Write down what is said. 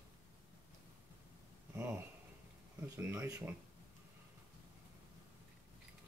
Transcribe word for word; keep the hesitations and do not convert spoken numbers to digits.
Oh, that's a nice one.